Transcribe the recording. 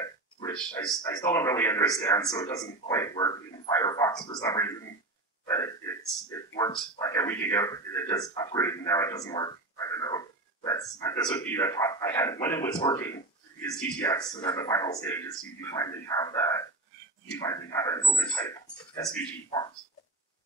Which I still don't really understand, so it doesn't quite work in Firefox for some reason. But it worked like a week ago. It just upgraded, and now it doesn't work. I don't know. This would be the I had when it was working is TTX, and then the final stage is you finally have that. You finally have an OpenType SVG font.